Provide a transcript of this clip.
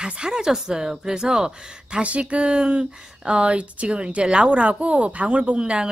다 사라졌어요. 그래서 다시금 지금 이제 라울하고 방울복랑.